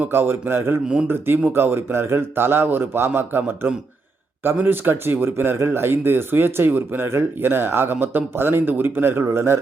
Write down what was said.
உறுப்பினர்கள், 3 திமுக உறுப்பினர்கள், தலா ஒரு பாமக மற்றும் கம்யூனிஸ்ட் கட்சி உறுப்பினர்கள், 5 சுயேட்சை உறுப்பினர்கள் என ஆக மொத்தம் 15 உறுப்பினர்கள் உள்ளனர்.